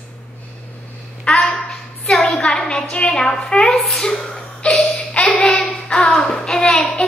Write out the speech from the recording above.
So you gotta measure it out first. And then if